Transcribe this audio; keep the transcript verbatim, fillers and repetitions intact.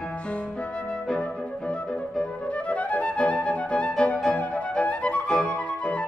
(no speech)